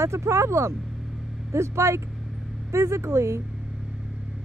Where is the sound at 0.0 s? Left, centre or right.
Right.